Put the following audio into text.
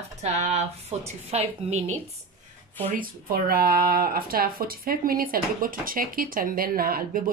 After 45 minutes, after 45 minutes I'll be able to check it, and then I'll be able